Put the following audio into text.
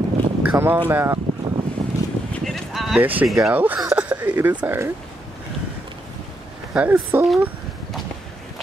Come on out. It is I. There she go. It is her. Hey, Sue.